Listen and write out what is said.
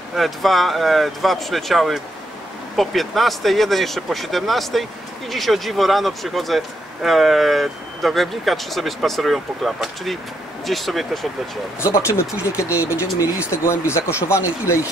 Dwa przyleciały po 15, jeden jeszcze po 17 i dziś o dziwo rano przychodzę do gołębnika, trzy sobie spacerują po klapach, czyli gdzieś sobie też odleciały. Zobaczymy później, kiedy będziemy mieli listę gołębi zakoszowanych, ile ich.